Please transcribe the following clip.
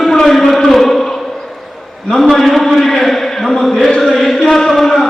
ಕೂಡ ಇವತ್ತು ನಮ್ಮ ಯುವಕರಿಗೆ ನಮ್ಮ ದೇಶದ ಇತಿಹಾಸವನ್ನ.